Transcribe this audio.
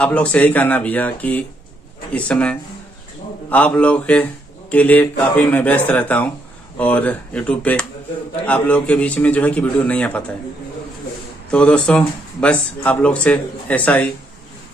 आप लोग से यही कहना भैया कि इस समय आप लोग के लिए काफ़ी मैं व्यस्त रहता हूँ और यूट्यूब पे आप लोगों के बीच में जो है कि वीडियो नहीं आ पाता है। तो दोस्तों बस आप लोग से ऐसा ही।